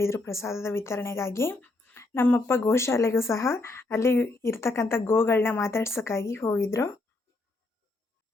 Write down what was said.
ಇದ್ರು ಪ್ರಸಾದದ ವಿತರಣೆಗಾಗಿ. ನಮ್ಮಪ್ಪ ಗೋಶಾಲೆಗೂ ಸಹ ಅಲ್ಲಿ ಇರ್ತಕ್ಕಂಥ ಗೋಗಳನ್ನ ಮಾತಾಡ್ಸೋಕ್ಕಾಗಿ ಹೋಗಿದ್ರು.